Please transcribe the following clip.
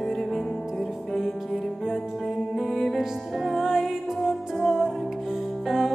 Vindur feykir mjöllin yfir stræti og torg. Þá.